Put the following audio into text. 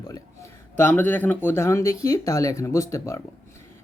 বলে। তো আমরা যদি এখানে উদাহরণ দেখি তাহলে এখানে বুঝতে পারবো।